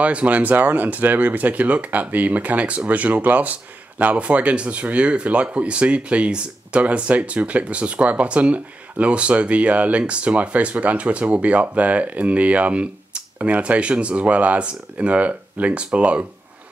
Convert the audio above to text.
Guys, my name's Aaron and today we're going to be taking a look at the Mechanix Original Gloves. Now before I get into this review, if you like what you see, please don't hesitate to click the subscribe button, and also the links to my Facebook and Twitter will be up there in the annotations as well as in the links below.